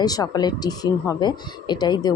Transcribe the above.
সকালের টিফিন হবে, এটাই দেবো।